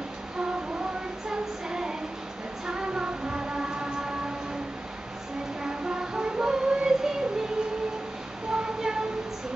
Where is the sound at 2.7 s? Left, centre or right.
Centre.